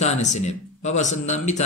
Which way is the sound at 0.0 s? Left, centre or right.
Centre.